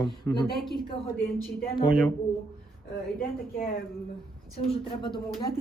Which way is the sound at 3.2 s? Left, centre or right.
Left.